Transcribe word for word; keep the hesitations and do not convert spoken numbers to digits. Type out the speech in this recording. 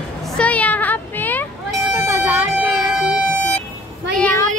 सो, यहाँ पे और यहाँ पर बाजार भी है कुछ। भाई ये वाली।